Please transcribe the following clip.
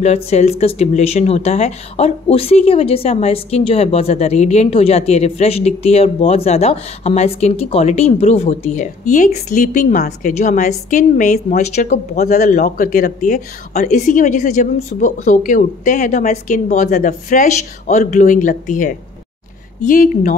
Blood cells का stimulation होता है और उसी की वजह से हमारी स्किन जो है बहुत ज़्यादा रेडिएंट हो जाती है, रिफ्रेश दिखती है और बहुत ज़्यादा हमारी स्किन की क्वालिटी इंप्रूव होती है। ये एक स्लीपिंग मास्क है जो हमारे स्किन में मॉइस्चर को बहुत ज़्यादा लॉक करके रखती है और इसी की वजह से जब हम सुबह सो के उठते हैं तो हमारी स्किन बहुत ज़्यादा फ्रेश और ग्लोइंग लगती है। ये एक